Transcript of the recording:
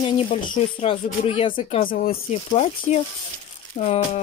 Небольшой, сразу говорю, я заказывала себе платье.